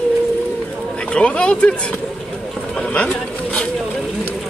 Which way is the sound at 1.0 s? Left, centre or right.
Centre.